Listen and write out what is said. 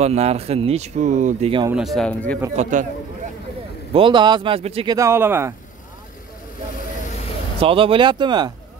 Narxi nech pul degan obunachilarimizga bir qator bo'ldi, hozir mana bir chekkadan olaman. Savdo bo'lyaptimi?